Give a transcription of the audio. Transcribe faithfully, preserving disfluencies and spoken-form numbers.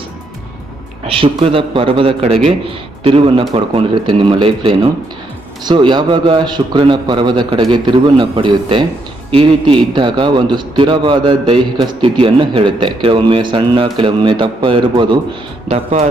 ಶುಕ್ರದ ಪರ್ವದ ಕಡೆಗೆ ತಿರುವನ್ನು ಪಡ್ಕೊಂಡಿರುತ್ತೆ ನಿಮ್ಮ life line. So ಯಾವಾಗ ಶುಕ್ರನ ಪರ್ವದ ಕಡೆಗೆ ತಿರುವನ್ನು ಪಡೆಯುತ್ತೆ, ಈ ರೀತಿ ಇದ್ದಾಗ ಒಂದು ಸ್ಥಿರವಾದ ದೈಹಿಕ ಸ್ಥಿತಿಯನ್ನು ಹೇಳುತ್ತೆ. ಕೆಲವೊಮ್ಮೆ ಸಣ್ಣ, ಕೆಲವೊಮ್ಮೆ ದಪ್ಪ ಇರ್ಬೋದು. ದಪ್ಪ.